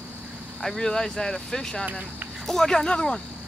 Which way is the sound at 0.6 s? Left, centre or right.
Centre.